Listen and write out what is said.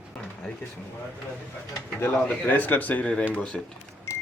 இதெல்லாம் வந்து பிரேஸ்லெட் செய்கிற ரெயின்போ செட்.